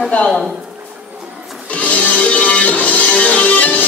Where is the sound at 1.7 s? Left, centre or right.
Left.